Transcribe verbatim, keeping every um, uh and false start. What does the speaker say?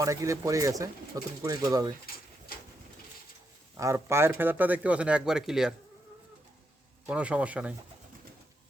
অনেকগুলি পড়ে গেছে, নতুন করে গজাবে। আর পায়ের ফেদারটা দেখতে পাচ্ছেন একবারে ক্লিয়ার, কোনো সমস্যা নেই।